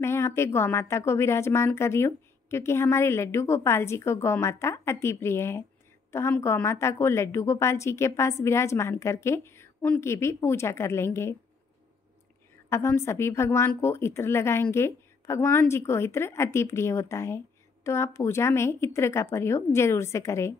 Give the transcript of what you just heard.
मैं यहाँ पे गौ माता को विराजमान कर रही हूँ क्योंकि हमारे लड्डू गोपाल जी को गौ माता अति प्रिय है। तो हम गौ माता को लड्डू गोपाल जी के पास विराजमान करके उनकी भी पूजा कर लेंगे। अब हम सभी भगवान को इत्र लगाएंगे। भगवान जी को इत्र अति प्रिय होता है, तो आप पूजा में इत्र का प्रयोग जरूर से करें।